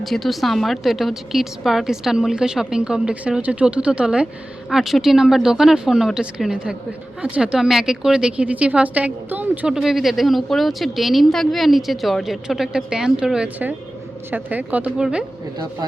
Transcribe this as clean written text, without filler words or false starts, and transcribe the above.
যেহেতু সামার, তো এটা হচ্ছে kids park, eastern Mallika shopping কমপ্লেক্সের হচ্ছে চতুর্থ তলায় 68 নাম্বার দোকান, আর ফোন নাম্বারটা স্ক্রিনে থাকবে। আচ্ছা, তো আমি এক এক করে দেখিয়ে দিচ্ছি। ফার্স্ট একদম ছোট বেবিদের দেখুন, উপরে হচ্ছে ডেনিম থাকবে আর নিচে জর্জেট, ছোট একটা প্যান্টও রয়েছে সাথে। কত পড়বে? এটা?